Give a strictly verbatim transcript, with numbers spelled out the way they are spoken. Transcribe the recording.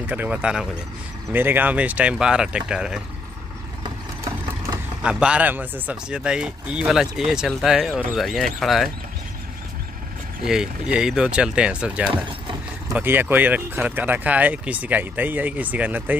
करके बताना मुझे। मेरे गांव में इस टाइम बारह ट्रैक्टर है। अब बारह में से सबसे ज़्यादा ये वाला ये चलता है और उधर ये खड़ा है, यही यही दो चलते हैं सब ज़्यादा। बाकी कोई खरीद कर रखा है, किसी का हित ही है, किसी का नतई।